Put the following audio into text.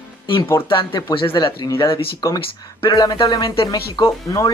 importante, pues es de la Trinidad de DC Comics, pero lamentablemente en México no